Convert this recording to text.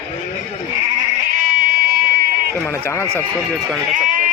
Okay, మన channel subscribe చేసుకోవాలంటే subscribe.